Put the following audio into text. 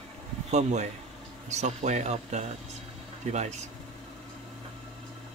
Firmware, software of the device.